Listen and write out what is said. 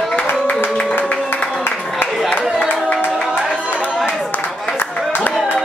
Ahí, ahí.